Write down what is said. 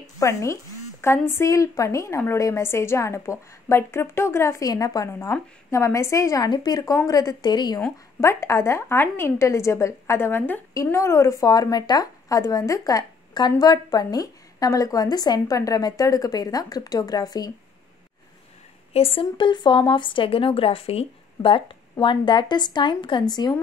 பண்ணி கன்சீல் பண்ணி நம்மளுடைய மெசேஜை அனுப்பும். பட் கிரிப்டோகிராஃபி என்ன பண்ணுன்னா, நம்ம மெசேஜ் அனுப்பியிருக்கோங்கிறது தெரியும், பட் அதை அன்இன்டெலிஜபிள், அதை வந்து இன்னொரு ஒரு ஃபார்மேட்டாக அது வந்து கன்வெர்ட் பண்ணி நம்மளுக்கு வந்து சென்ட் பண்ணுற மெத்தடுக்கு பேர் தான் cryptography. A simple form of steganography, but one that is time consuming.